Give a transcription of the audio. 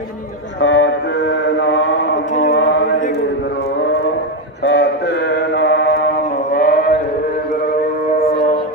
Satnam Waheguru, Satnam Waheguru.